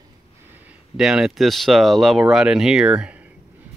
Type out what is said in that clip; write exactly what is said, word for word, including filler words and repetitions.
Down at this uh, level right in here.